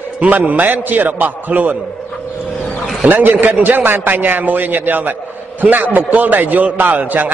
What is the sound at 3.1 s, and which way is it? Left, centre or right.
A man's voice, right.